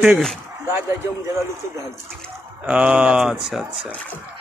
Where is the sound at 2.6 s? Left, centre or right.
Centre.